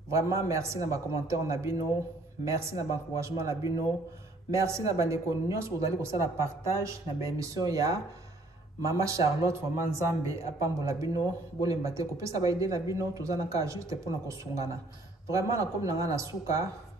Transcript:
Vraiment merci na bacommentaire na bino, merci na baencouragement na bino, merci na bandeko nyonso bozali kosala partage na baémission ya Mama Charlotte. Vraiment Nzambe apambola bino, bolemba te kopesa baidées na bino, toza na kaka juste mpona kosungana. Vraiment nakomi na ngai na suka.